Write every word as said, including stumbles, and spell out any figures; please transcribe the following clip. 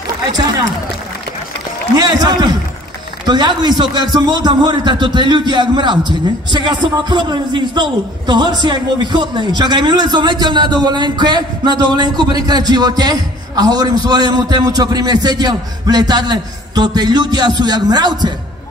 Aj Čaňa. Nie, čo to... To jak vysoko, jak som bol tam hore, tak to tie ľudia jak mravce, ne? Však ja som mal problém zísť dolu. To horšie, jak vo východnej. Však aj minule som letel na dovolenke, na dovolenku prvýkrát v živote a hovorím svojemu tému, čo pri mne sedel v letadle, to tí ľudia sú jak mravce.